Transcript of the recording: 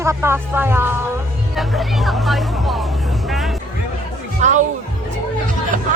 갔다 왔어요. 큰일 났다, 이거 봐. 아우.